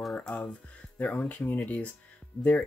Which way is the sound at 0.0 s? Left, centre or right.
Centre.